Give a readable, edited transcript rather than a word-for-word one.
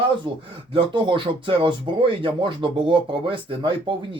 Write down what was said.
Для того, щоб це роззброєння можна було провести найповніше.